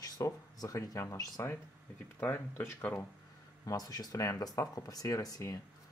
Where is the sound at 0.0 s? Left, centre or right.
Left.